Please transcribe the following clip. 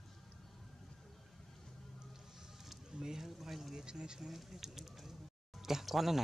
មេហើយបាយល្ងាចឆ្ងាយឆ្ងាយទៅទៅ។ ផ្ទះគាត់នៅណា?